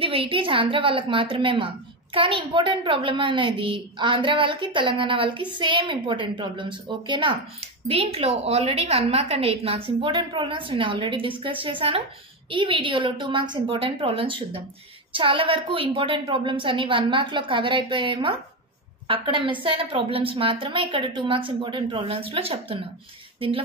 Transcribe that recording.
ఇది వెయిటేజ్ ఆంధ్ర వాళ్ళకి మాత్రమేమా, కానీ ఇంపార్టెంట్ ప్రాబ్లమ్ అనేది ఆంధ్ర వాళ్ళకి తెలంగాణ వాళ్ళకి same important problems, ఓకేనా? దీంట్లో already 1 mark and 8 marks important problems నేను ఆల్రెడీ డిస్కస్ చేశాను. ఈ వీడియోలో 2 marks important problems చూద్దాం. చాలా వరకు ఇంపార్టెంట్ ప్రాబ్లమ్స్ అన్ని 1 మార్క్లో కవర్ అయిపోయామా, అక్కడ మిస్ అయిన ప్రాబ్లమ్స్ మాత్రమే ఇక్కడ 2 మార్క్స్ ఇంపార్టెంట్ ప్రాబ్లమ్స్లో చెప్తున్నాం. దీంట్లో.